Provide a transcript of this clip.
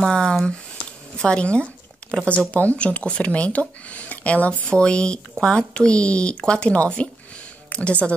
Uma farinha pra fazer o pão junto com o fermento. Ela foi 4,9 dessa.